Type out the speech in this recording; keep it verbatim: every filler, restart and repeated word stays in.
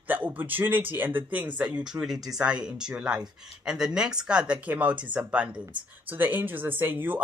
the opportunity and the things that you truly desire into your life. And the next card that came out is abundance. So the angels are saying you